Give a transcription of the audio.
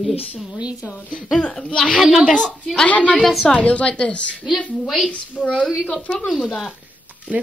He's some retard. And I had my best. I had my best side. It was like this. We lift weights, bro. You got a problem with that?